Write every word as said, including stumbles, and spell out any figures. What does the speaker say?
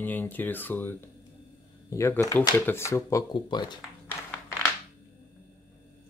Меня интересует. Я готов это все покупать.